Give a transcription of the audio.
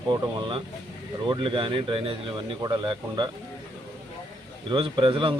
పోవటం వలన రోడ్లు కానీ డ్రైనేజీలు ఇవన్నీ కూడా లేకుండా ఈరోజు ప్రజలందరూ.